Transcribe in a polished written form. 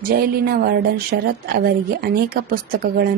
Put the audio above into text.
ಜೈಲಿನ ವಾರ್ಡನ್ ಶರತ್ ಅವರಿಗೆ ಅನೇಕ ಪುಸ್ತಕಗಳನ್ನು.